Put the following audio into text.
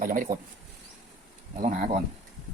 เรายังไม่ได้กด เราต้องหาก่อน